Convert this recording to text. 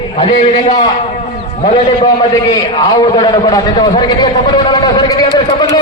అదే విధంగా మొదటి బహుమతికి ఆవు దూడను కూడా అందించాం. ఒకసారి గట్టిగా చప్పట్లు కొట్టాలంటే ఒకసారి గట్టిగా అందరూ చప్పట్లు.